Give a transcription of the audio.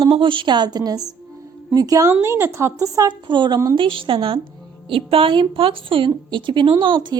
Kanalıma hoş geldiniz. Müge Anlı ile Tatlı Sert programında işlenen İbrahim Paksoy'un 2016